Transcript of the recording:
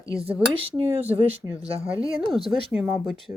І з вишнею взагалі, ну, з вишнею, мабуть,